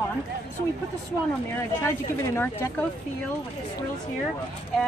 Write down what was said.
So we put the swan on there. I tried to give it an Art Deco feel with the swirls here.